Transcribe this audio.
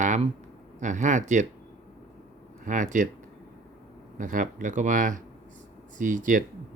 3 57 57 นะครับ แล้วก็มา 47